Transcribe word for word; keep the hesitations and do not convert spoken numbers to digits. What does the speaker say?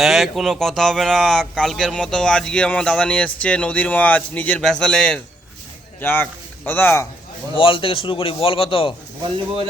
কোনো কথা হবে না, কালকের মতো আজকে আমার দাদা নিয়ে এসছে নদীর মাছ, নিজের ভেসালের। যাক দাদা, বল থেকে শুরু করি। বল কত? বল নেবো।